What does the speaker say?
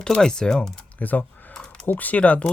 가 있어요. 그래서 혹시라도.